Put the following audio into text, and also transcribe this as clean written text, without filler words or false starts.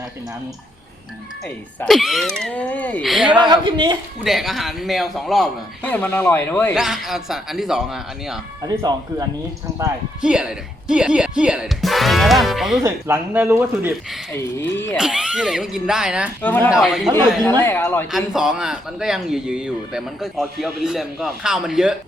กินน้ำนี้ ไอ้สัตว์เอ้ย เป็นไงบ้างครับคลิปนี้ กูแดกอาหารแมวสองรอบเลย เฮ้ยมันอร่อยนะเว้ย และอันที่สองอ่ะ อันนี้อ่ะ อันที่สองคืออันนี้ข้างใต้ เฮียอะไรเนี่ยเฮียเฮียเฮียอะไรเนี่ย เป็นไงบ้างความรู้สึกหลังได้รู้วัตถุดิบ ไอ้เหี้ย เฮียอะไรมันกินได้นะ เออมันอร่อยจริง อร่อยจริงไหม อันแรกอะอร่อยจริง อันสองอ่ะมันก็ยังอยู่ๆอยู่ แต่มันก็พอเคี้ยวไปเรื่อยๆมันก็ข้าวมันเยอะ